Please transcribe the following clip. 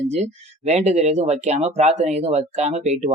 வேண்டுதல் எதுவும் வைக்காம, பிரார்த்தனை எதுவும் வைக்காம போயிட்டு.